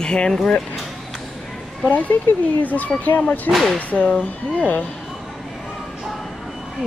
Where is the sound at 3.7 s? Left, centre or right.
Left.